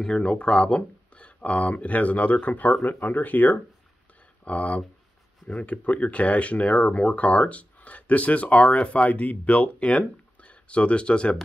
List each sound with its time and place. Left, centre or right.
0.0 s speech: centre